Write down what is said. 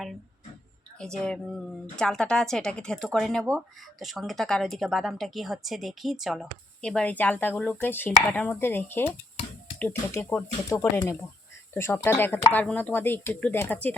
এই যে চালতাটা আছে এটাকে থেতো করে নেব। তো সঙ্গে থাক, আর ওইদিকে বাদামটা কি হচ্ছে দেখি চলো। এবার এই চালতাগুলোকে শিলপাটার মধ্যে রেখে একটু থেতো করে নেব। তো সবটা দেখাতে পারবো না তোমাদের, একটু একটু দেখাচ্ছি।